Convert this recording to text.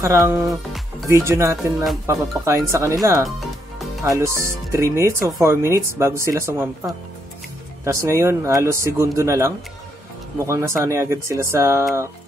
Nakarang video natin na papapakain sa kanila, halos 3 minutes o 4 minutes bago sila sumampa. Tapos ngayon, halos segundo na lang. Mukhang nasanay agad sila sa